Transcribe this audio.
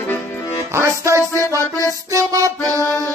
Asta-i seva blestemată.